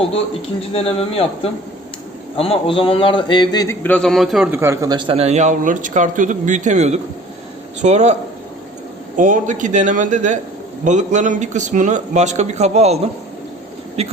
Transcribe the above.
Oldu. İkinci denememi yaptım. Ama o zamanlarda evdeydik. Biraz amatördük arkadaşlar. Yani yavruları çıkartıyorduk, büyütemiyorduk. Sonra oradaki denemede de balıkların bir kısmını başka bir kaba aldım. Bir